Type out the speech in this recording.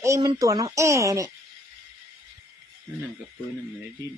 เองมันตั๋วน้องแอ้เนี่ย นั่นน่ะกับปืนน่ะมันได้ดิ้น